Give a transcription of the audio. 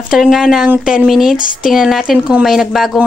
After nga ng 10 minutes, tingnan natin kung may nagbago.